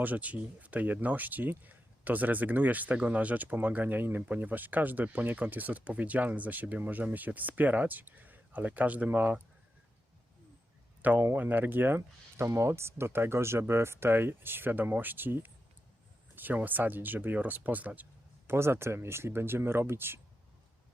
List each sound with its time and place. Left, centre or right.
0.0 s speech: right
11.0 s speech: right
18.4 s speech: right